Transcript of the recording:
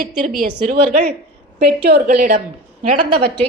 திரும்பிய சிறுவர்கள் பெற்றோர்களிடம் நடந்தவற்றை.